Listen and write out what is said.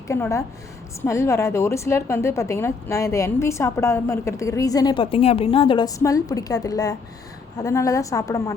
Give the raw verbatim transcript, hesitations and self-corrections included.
சிக்கனோட ஸ்மெல் வராது. ஒரு சிலருக்கு வந்து பார்த்திங்கன்னா, நான் இதை என்வி சாப்பிடாம இருக்கிறதுக்கு ரீசனே பார்த்திங்க அப்படின்னா அதோட ஸ்மெல் பிடிக்காதுல்ல, அதனால தான் சாப்பிட மாட்டேன்.